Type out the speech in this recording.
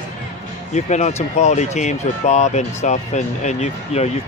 You've been on some quality teams with Bob and stuff, and you've